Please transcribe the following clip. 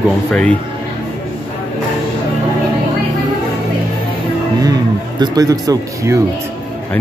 Golden Freddy. This place looks so cute. I